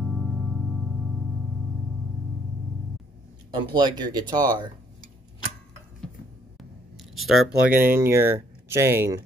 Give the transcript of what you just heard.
Unplug your guitar. Start plugging in your chain.